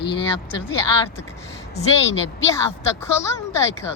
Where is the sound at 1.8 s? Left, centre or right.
Centre.